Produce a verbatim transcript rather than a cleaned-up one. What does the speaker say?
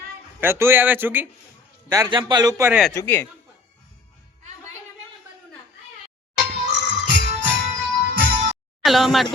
તો તું આવે ચુકી, તાર ચંપલ ઉપર હે ચુકી. હાલો, અમાર.